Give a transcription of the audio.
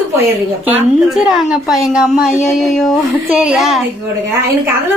போயிடுறீங்க. கெஞ்சுறாங்கப்பா எங்க அம்மா. ஐயோ, சரியா? லைக் போடுங்க. எனக்கு அதுல.